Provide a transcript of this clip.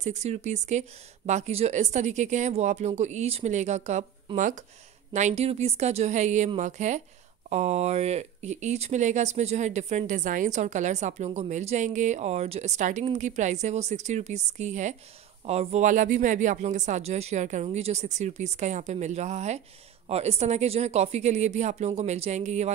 60 rupees के। बाकी जो इस तरीके के हैं वो आप लोगों को ईच मिलेगा कप मग 90 रुपीज़ का जो है ये मग है और ये ईच मिलेगा। इसमें जो है डिफरेंट डिज़ाइंस और कलर्स आप लोगों को मिल जाएंगे। और जो स्टार्टिंग इनकी प्राइस है वो 60 रुपीज़ की है और वो वाला भी मैं भी आप लोगों के साथ जो है शेयर करूँगी जो 60 रुपीज़ का यहाँ पे मिल रहा है। और इस तरह के जो है कॉफ़ी के लिए भी आप लोगों को मिल जाएंगे। ये।